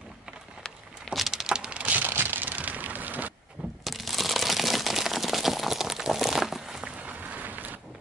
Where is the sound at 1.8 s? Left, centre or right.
Right.